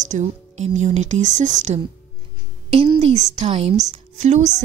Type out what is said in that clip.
To immunity system. In these times, flu.